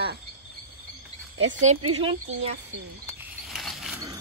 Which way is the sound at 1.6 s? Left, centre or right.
Centre.